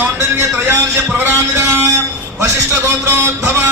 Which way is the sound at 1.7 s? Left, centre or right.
Right.